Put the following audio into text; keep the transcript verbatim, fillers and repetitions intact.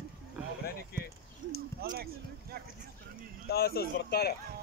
Добре, Ники. Алекс, някъде страни. Да, с вратаря.